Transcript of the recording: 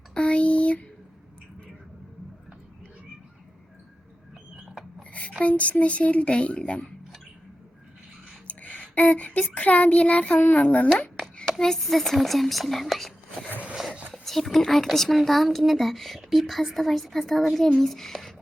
Ay. Üf, ben hiç neşeli değilim. Biz kurabiyeler falan alalım. Ve size söyleyeceğim bir şeyler var. Bugün arkadaşımın doğum günü de bir pasta varsa pasta alabilir miyiz?